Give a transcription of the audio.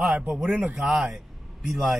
All right, but wouldn't a guy be like,